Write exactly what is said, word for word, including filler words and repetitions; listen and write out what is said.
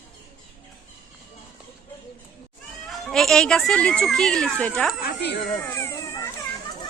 এই এই গাছের লিচু কি লিচু এটা?